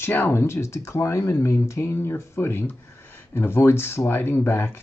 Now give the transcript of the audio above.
Challenge is to climb and maintain your footing and avoid sliding back.